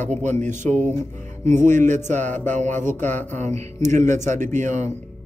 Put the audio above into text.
Konprann ni. So, m voye lèt sa ba yon avoka, m jwenn lèt sa depi an.